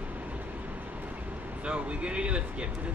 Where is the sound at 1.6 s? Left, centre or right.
Right.